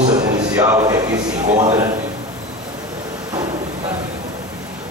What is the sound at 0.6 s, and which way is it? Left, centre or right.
Speech, centre.